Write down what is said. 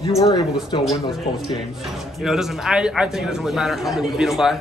You were able to still win those close games. You know, it doesn't. I think it doesn't really matter how many we beat them by.